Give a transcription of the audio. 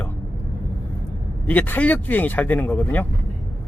이게 탄력 주행이 잘 되는 거거든요.